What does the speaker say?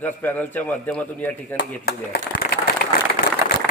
विकास पॅनलच्या माध्यमातून या ठिकाणी घेतलेली आहे.